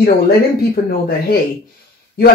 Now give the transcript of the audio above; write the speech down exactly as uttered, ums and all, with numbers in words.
You know, letting people know that, hey,